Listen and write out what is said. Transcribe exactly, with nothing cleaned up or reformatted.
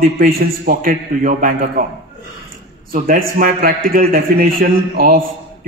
The patient's pocket to your bank account. So that's my practical definition of.